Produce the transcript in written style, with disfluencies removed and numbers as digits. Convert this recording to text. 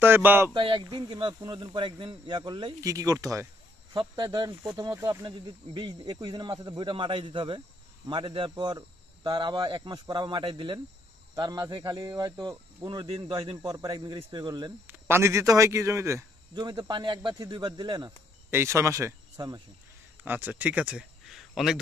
বা সপ্তাহে একদিন কিংবা 15 দিন পর একদিন ইয়া করলেই। কি কি করতে হয়? সপ্তাহে ধরেন প্রথমত আপনি যদি 20-21 দিনের মাথাতে বইটা মাটাই দিতে হবে। মাটি দেওয়ার পর তার আবার এক মাস পর আবার মাটাই দিলেন, তার মাঝে খালি হয়তো 15 দিন 10 দিন পর পর একদিন করে স্প্রে করলেন। পানি দিতে হয় কি জমিতে? জমিতে পানি একবার থেকে দুইবার দিলে না। এই 6 মাসে? 6 মাসে। আচ্ছা, ঠিক আছে, অনেক।